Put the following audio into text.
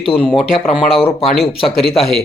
मोठ्या प्रमाणावर पाणी उपसा करीत आहे.